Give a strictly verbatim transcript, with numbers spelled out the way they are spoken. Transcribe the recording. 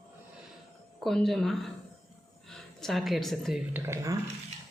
கொஞ்சமாக சாக்லேட்ஸை தூவி விட்டுக்கலாம்.